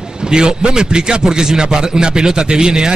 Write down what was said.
Digo, vos me explicás por qué si una pelota te viene.